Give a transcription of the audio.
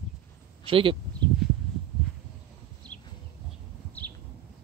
Shake it.